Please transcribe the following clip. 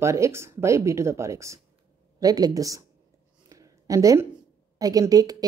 Power x by b to the power x, right, like this. And then I can take